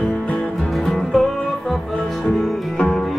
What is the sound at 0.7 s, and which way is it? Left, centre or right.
Music, centre.